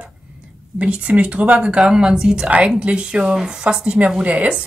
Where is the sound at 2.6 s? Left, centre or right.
Right.